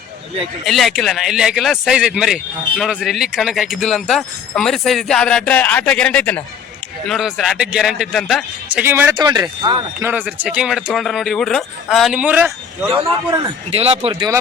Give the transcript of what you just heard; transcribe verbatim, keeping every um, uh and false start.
ಎಲ್ಲಿ ಹಾಕಿಲ್ಲ ನಾ, ಎಲ್ಲಿ ಹಾಕಿಲ್ಲ. ಸೈಜ್ ಐತಿ ಮರಿ. ನೋಡೋ ಸರ್, ಎಲ್ಲಿ ಕಣಕ್ ಹಾಕಿದ್ದಿಲ್ಲ ಅಂತ ಮರಿ ಸೈಜ್ ಐತಿ. ಆದ್ರೆ ಆಟ ಆಟ ಗ್ಯಾರಂಟಿ ಐತನ? ನೋಡುವ ಸರ್, ಆಟಕ್ಕೆ ಗ್ಯಾರಂಟಿ ಇತ್ತಂತ. ಚೆಕಿಂಗ್ ಮಾಡಿ ತಗೊಂಡ್ರಿ. ನೋಡುವ ಸರ್, ಚೆಕಿಂಗ್ ಮಾಡಿ ತಗೊಂಡ್ರ ನೋಡಿ ಹುಡ್ರು. ನಿಮ್ಮೂರ? ದೇವಲಾಪುರ. ದೇವಲಾಪುರ.